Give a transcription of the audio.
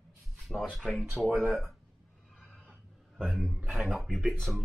Nice clean toilet, and hang up your bits and